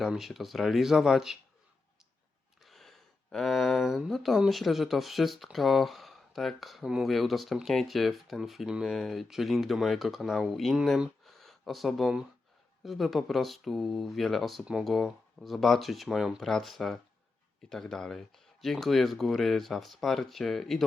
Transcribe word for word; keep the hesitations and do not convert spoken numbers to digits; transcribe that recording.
Mi się to zrealizować. Eee, no to myślę, że to wszystko. Tak mówię, udostępniajcie w ten film czy link do mojego kanału innym osobom, żeby po prostu wiele osób mogło zobaczyć moją pracę i tak dalej. Dziękuję z góry za wsparcie i do